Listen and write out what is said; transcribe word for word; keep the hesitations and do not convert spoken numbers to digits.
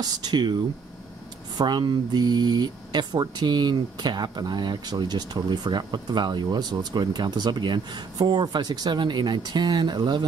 Two from the F fourteen cap, and I actually just totally forgot what the value was, so let's go ahead and count this up again. four, five, six, seven, eight, nine, ten, eleven,